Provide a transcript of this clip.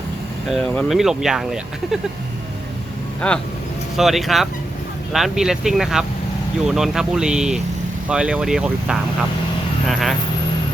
เออ มันไม่มีลมยางเลยอ่ะ อ้าวสวัสดีครับ ร้านบีเลสซิ่งนะครับ อยู่นนทบุรี ซอยเรวดี 63 ครับ อ่าฮะ